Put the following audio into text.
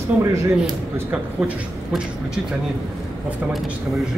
Режиме, то есть как хочешь включить, они в автоматическом режиме.